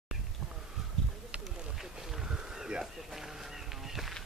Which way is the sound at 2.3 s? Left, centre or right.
Centre.